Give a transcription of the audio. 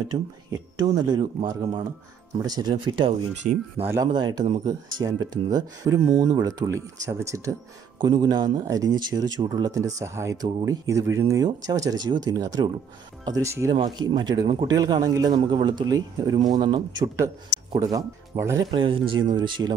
പറ്റും. ഏറ്റവും നല്ലൊരു മാർഗമാണ്. നമ്മുടെ ശരീരം ഫിറ്റാവുകയും ചെയ്യും. നാലാമതായിട്ട് നമുക്ക് ചെയ്യാൻ പറ്റുന്നത് ഒരു 3 വെളുത്തുള്ളി ചതച്ചിട്ട് കുനുകുനാന്ന് അരിഞ്ഞ് ചെറു ചൂടുവെള്ളത്തിൻ്റെ സഹായത്തോടുകൂടി ഇത് വിഴുങ്ങുകയോ ചവച്ചരച്ചുകയോ തിന്നുക, അത്രയേ ഉള്ളൂ. അതൊരു ശീലമാക്കി മാറ്റിയെടുക്കണം. കുട്ടികൾക്കാണെങ്കിൽ നമുക്ക് വെളുത്തുള്ളി ഒരു 3 എണ്ണം ചുട്ട് കൊടുക്കാം. വളരെ പ്രയോജനം ചെയ്യുന്ന ഒരു ശീലം.